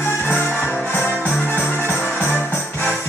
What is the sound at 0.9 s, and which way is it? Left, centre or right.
Music, left.